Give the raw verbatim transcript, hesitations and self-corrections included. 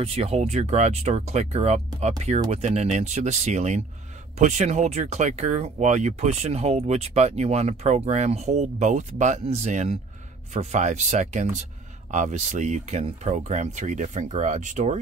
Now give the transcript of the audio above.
You hold your garage door clicker up, up here within an inch of the ceiling. Push and hold your clicker while you push and hold which button you want to program. Hold both buttons in for five seconds. Obviously, you can program three different garage doors.